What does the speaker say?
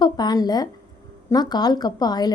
இப்போ பேனில் நான் 1/4 கப்பு ஆயில்.